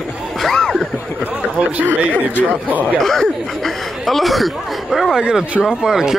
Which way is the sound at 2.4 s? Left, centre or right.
Right.